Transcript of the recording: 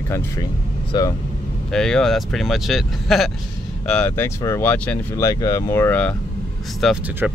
Country. So there you go. That's pretty much it. Thanks for watching. If you like more stuff to trip.